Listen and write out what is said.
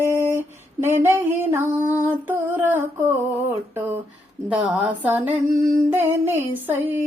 ನೆನೆಹಿನಾತುರ ಕೊಟ್ಟು ದಾಸನೆಂದೆನಿಸೈ.